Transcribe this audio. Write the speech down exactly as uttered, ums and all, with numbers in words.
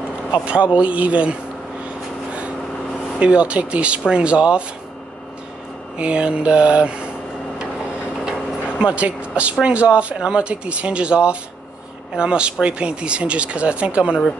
I'll probably even, maybe I'll take these springs off, and uh, I'm gonna take the springs off, and I'm gonna take these hinges off, and I'm gonna spray paint these hinges because I think I'm gonna